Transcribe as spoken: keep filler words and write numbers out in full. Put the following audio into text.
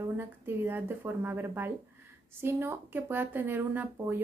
Una actividad de forma verbal, sino que pueda tener un apoyo.